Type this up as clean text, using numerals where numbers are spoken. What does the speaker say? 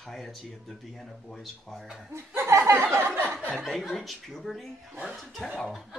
Piety of the Vienna Boys Choir. Had they reached puberty? Hard to tell.